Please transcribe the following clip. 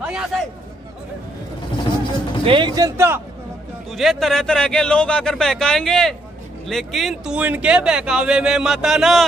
देख जनता, तुझे तरह तरह के लोग आकर बहकाएंगे, लेकिन तू इनके बहकावे में मत आना।